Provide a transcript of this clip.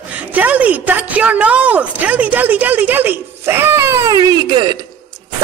Jaldi, touch your nose. Jaldi, jaldi, jaldi, jaldi. Very good.